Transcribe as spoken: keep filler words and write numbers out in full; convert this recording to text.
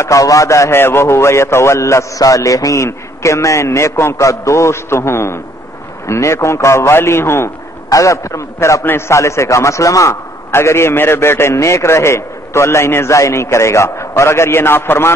का वादा है वह यतवल्ला सालिहीन, कि मैं नेकों का दोस्त हूँ, नेकों का वाली हूँ। अगर फिर, फिर अपने साले से कहा मसलमा, अगर ये मेरे बेटे नेक रहे तो अल्लाह इन्हें ज़ाय नहीं करेगा, और अगर ये नाफरमान।